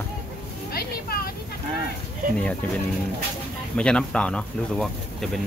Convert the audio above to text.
นี่อาจจะเป็น ไม่ใช่น้ำเปล่าเนาะรู้สึกว่าจะเป็น